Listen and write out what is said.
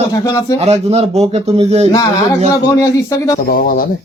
প্রশাসন আছে। আর একজনের বউকে তুমি যে না, আরেকজনের বউ নিয়ে আসি ইচ্ছাকৃত। তার বাবা মা জানে?